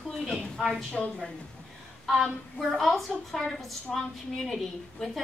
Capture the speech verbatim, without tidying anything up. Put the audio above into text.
Including our children. Um, we're also part of a strong community with